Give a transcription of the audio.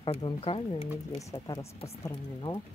Ходунками, у них здесь это распространено.